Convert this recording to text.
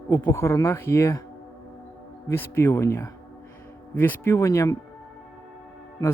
У похоронах є виспівування. Виспівуванням.